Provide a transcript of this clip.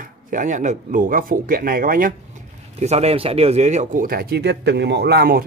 sẽ nhận được đủ các phụ kiện này các bác nhé. Thì sau đây em sẽ đều giới thiệu cụ thể chi tiết từng cái mẫu loa một.